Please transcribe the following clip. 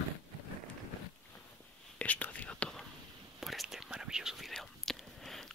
Esto ha sido todo por este maravilloso video.